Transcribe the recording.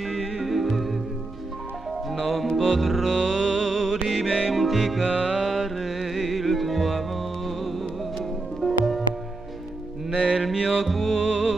Non potrò dimenticare il tuo amore. Nel mio cuore.